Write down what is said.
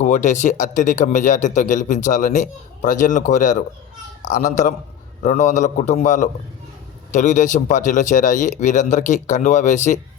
ఓటేసి అత్యధిక మెజార్టీతో గెలిపించాలని ప్రజలను కోరారు. అనంతరం 200 కుటుంబాలు తెలుగుదేశం పార్టీలో చేరాయి. వీరందరికీ కండువా వేసి.